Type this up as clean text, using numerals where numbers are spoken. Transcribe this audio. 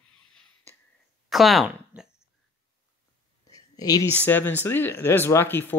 Clown. 87. So there's Rocky IV.